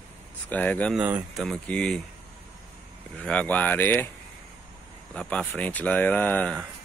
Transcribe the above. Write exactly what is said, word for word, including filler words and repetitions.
Descarregando não, hein? Estamos aqui em Jaguaré. Lá pra frente lá era.